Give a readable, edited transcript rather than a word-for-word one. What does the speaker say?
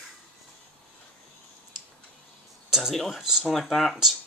Does it all have to smell like that?